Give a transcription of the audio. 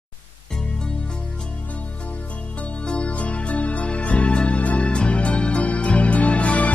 (no speech)